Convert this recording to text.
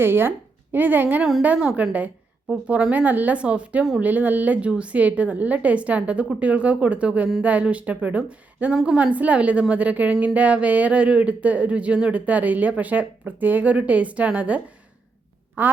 ചെയ്യാൻ. ഇനി ഇതെങ്ങനെ ഉണ്ടെന്ന് നോക്കണ്ടേ. പുറമേ നല്ല സോഫ്റ്റും ഉള്ളിൽ നല്ല ജ്യൂസി ആയിട്ട് നല്ല ടേസ്റ്റാണ്. അത് കുട്ടികൾക്കൊക്കെ കൊടുത്തു നോക്കും, എന്തായാലും ഇഷ്ടപ്പെടും. ഇത് നമുക്ക് മനസ്സിലാവില്ല, ഇത് മധുരക്കിഴങ്ങിന്റെ വേറെ ഒരു എടുത്ത് രുചിയൊന്നും എടുത്തറിയില്ല, പക്ഷേ പ്രത്യേക ഒരു ടേസ്റ്റാണത്.